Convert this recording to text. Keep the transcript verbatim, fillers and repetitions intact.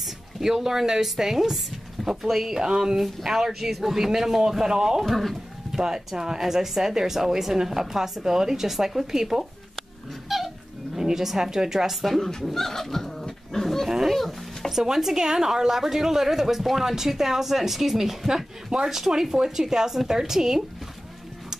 You'll learn those things. Hopefully, um, allergies will be minimal if at all. But uh, as I said, there's always an, a possibility, just like with people. And you just have to address them. Okay. So once again, our Labradoodle litter that was born on two thousand, excuse me, March twenty-fourth, two thousand thirteen.